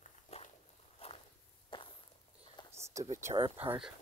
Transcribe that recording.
Stupid car park.